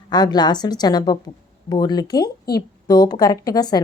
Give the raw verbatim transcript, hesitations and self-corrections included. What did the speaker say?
ఆ గ్లాసుడు శనగపప్పు బూరెలకి ఈ తోపు కరెక్ట్గా సరి.